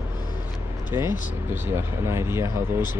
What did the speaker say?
Okay, so it gives you an idea how those